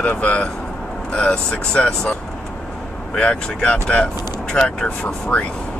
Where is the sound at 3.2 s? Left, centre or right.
Left.